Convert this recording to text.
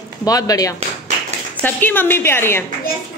बहुत बढ़िया, सबकी मम्मी प्यारी है।